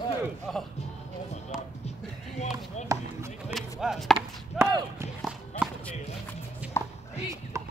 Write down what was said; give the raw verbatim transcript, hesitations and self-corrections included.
Two. Oh. Oh my God. Two one one two. They, they, Go. Complicated, huh? Three.